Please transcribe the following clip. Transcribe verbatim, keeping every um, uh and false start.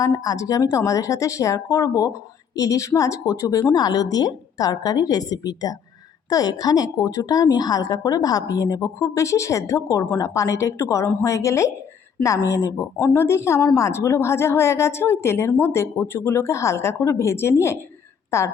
আজকে আমি তোমাদের সাথে শেয়ার করব ইলিশ মাছ কচু বেগুন আলু দিয়ে তরকারির রেসিপিটা। তো এখানে কচুটা আমি হালকা করে ভাপিয়ে নেব, খুব বেশি সেদ্ধ করব না, পানিটা একটু গরম হয়ে গেলেই নামিয়ে নেব। অন্যদিকে আমার মাছগুলো ভাজা হয়ে গেছে, ওই তেলের মধ্যে কচুগুলোকে হালকা করে ভেজে নিয়ে তার।